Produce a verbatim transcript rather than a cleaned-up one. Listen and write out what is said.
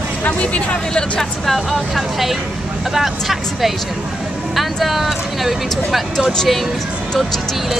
And we've been having a little chat about our campaign about tax evasion. And, uh, you know, we've been talking about dodging, dodgy dealers.